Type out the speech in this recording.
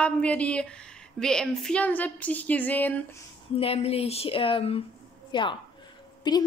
Haben wir die WM 74 gesehen, nämlich, ja, bin ich